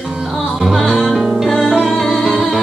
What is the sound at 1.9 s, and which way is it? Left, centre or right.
Music, centre.